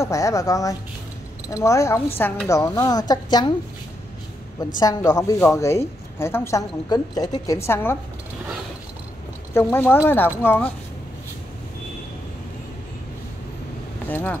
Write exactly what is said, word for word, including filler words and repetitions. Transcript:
Khỏe bà con ơi. Máy mới ống xăng đồ nó chắc chắn, bình xăng đồ không bị gò gỉ, hệ thống xăng còn kín, chạy tiết kiệm xăng lắm. Chung máy mới máy nào cũng ngon á. Đẹp ha.